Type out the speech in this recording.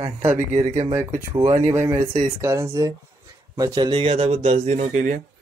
अंडा भी गिर के मैं कुछ हुआ नहीं भाई मेरे से, इस कारण से मैं चले गया था कुछ 10 दिनों के लिए।